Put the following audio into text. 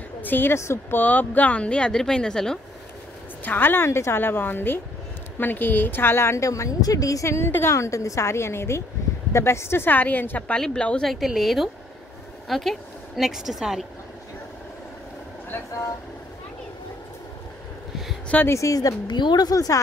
చీర సూపర్బ్గా ఉంది, అదిరిపోయింది అసలు. చాలా అంటే చాలా బాగుంది. మనకి చాలా అంటే మంచి డీసెంట్గా ఉంటుంది శారీ అనేది. The best sari అని చెప్పాలి. బ్లౌజ్ అయితే లేదు. Okay, next sari. So this is the beautiful sari.